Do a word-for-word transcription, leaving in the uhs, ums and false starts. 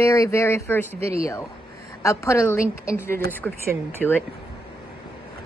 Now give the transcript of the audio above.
Very, very first video. I'll put a link into the description to it.